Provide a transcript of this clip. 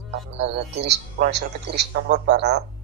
আপনার 30 কোরআন শরীফের 30 নম্বর পারা।